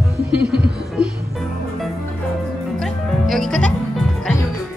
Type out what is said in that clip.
그래? 여기 끝에? 그래.